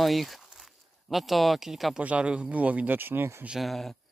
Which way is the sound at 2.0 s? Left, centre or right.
Centre.